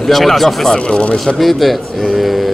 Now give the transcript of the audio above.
Abbiamo già fatto, come sapete,